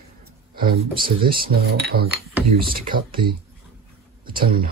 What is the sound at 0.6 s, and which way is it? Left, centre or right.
Speech, right.